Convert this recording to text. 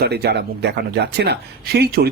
যারা মুখ দেখানো যাচ্ছে না সেই চরিত্র।